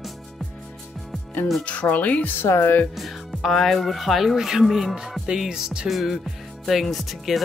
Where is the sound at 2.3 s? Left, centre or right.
Left.